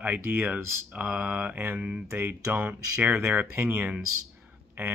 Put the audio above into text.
Ideas, and they don't share their opinions.